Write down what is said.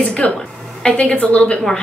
Is a good one. I think it's a little bit more